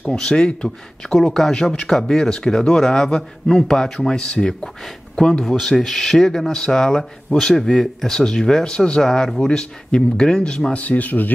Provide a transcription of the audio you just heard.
Conceito de colocar jabuticabeiras, que ele adorava, num pátio mais seco. Quando você chega na sala, você vê essas diversas árvores e grandes maciços de